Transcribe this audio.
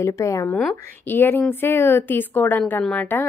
వెళ్ళిపోయాము. ఇయర్ రింగ్సే తీసుకోవడానికి అనమాట.